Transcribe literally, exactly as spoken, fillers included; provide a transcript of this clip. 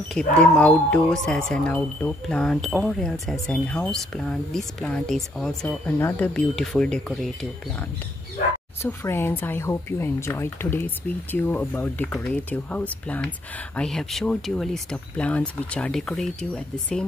Keep them outdoors as an outdoor plant or else as an house plant. This plant is also another beautiful decorative plant. So friends, I hope you enjoyed today's video about decorative house plants. I have showed you a list of plants which are decorative at the same